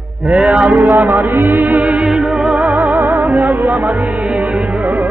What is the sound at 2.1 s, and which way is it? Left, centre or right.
Music, centre.